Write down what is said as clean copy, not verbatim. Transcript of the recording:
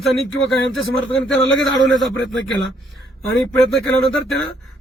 किंवा काही आमच्या समर्थकांनी त्याला लगेच अडवण्याचा प्रयत्न केला आणि प्रयत्न केल्यानंतर त्यानं.